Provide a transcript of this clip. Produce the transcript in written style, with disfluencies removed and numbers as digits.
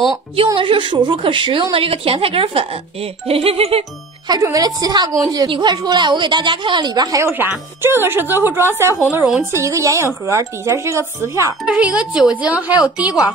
用的是叔叔可食用的这个甜菜根粉。还准备了其他工具，你快出来，我给大家看看里边还有啥。这个是最后装腮红的容器，一个眼影盒，底下是这个瓷片，这是一个酒精，还有滴管。